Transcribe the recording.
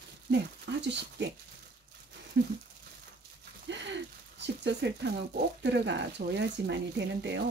네, 아주 쉽게. 식초 설탕은 꼭 들어가 줘야지만이 되는데요.